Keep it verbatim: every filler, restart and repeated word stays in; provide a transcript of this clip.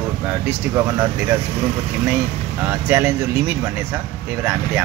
District governor धीरज गुरुङको थिम नै challenge limit भन्ने छ। त्यही भएर हामीले।